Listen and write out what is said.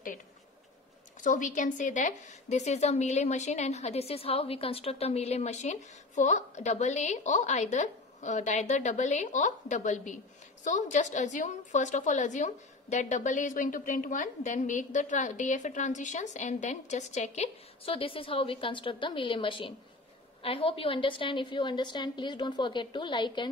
So we can say that this is a Mealy machine, and this is how we construct a Mealy machine for double A or either double A or double B. So just assume, first of all assume that double A is going to print 1, then make the DFA transitions and then just check it. So this is how we construct the Mealy machine. I hope you understand. If you understand, please don't forget to like and